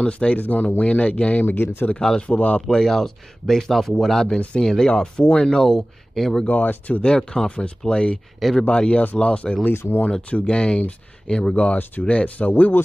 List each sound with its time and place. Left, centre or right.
0.0 s speech: left
2.0 s speech: centre
2.2 s speech: left
2.7 s speech: centre
6.4 s speech: left
7.0 s speech: centre
9.8 s speech: left
10.3 s speech: left
11.5 s speech: left
12.4 s speech: left